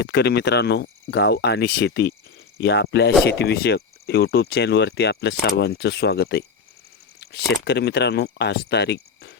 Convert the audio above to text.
शेतकरी मित्रांनो, गाव आणि शेती या आपल्या शेतीविषयक यूट्यूब चॅनलवरती आपलं सर्वांचं स्वागत आहे. शेतकरी मित्रांनो, आज तारीख